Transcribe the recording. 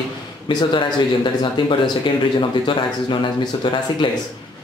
Mesothorax region, that is nothing but the second region of the thorax, is known as mesothoracic legs.